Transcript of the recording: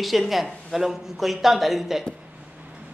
Kan. Kalau muka hitam tak boleh detect.